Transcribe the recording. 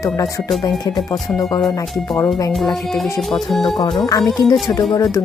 তোমরা ছোট ব্যাঙ খেতে পছন্দ করো নাকি বড় ব্যাঙগুলা খেতে বেশি পছন্দ করো? আমি কিন্তু ছোট বড়।